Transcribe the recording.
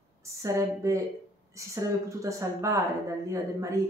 Si sarebbe potuta salvare dall'ira del marito.